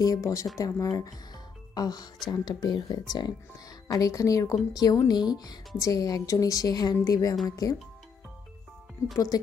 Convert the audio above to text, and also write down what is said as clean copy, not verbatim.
দিয়ে বসাতে আমার জানটা বের হয়ে যায়। আর এখানে এরকম কেউ নেই যে একজন এসে হ্যান্ড দিবে আমাকে। প্রত্যেক।